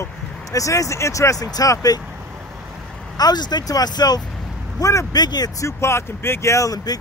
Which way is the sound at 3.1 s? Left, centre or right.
Left.